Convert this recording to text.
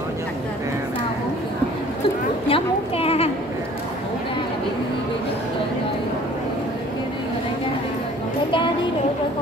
Nhóm 4K. Đại ca đi được rồi.